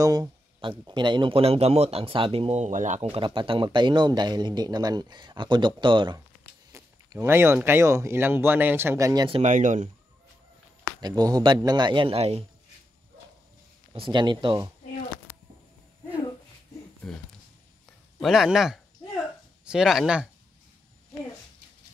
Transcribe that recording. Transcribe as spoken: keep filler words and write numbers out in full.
Pag pinainom ko ng gamot, ang sabi mo, wala akong karapatang magpainom dahil hindi naman ako doktor. So ngayon, kayo, ilang buwan na yan siyang ganyan si Marlon. Naguhubad na nga yan ay. Mas ganito. Hmm. Wala na. Sira na.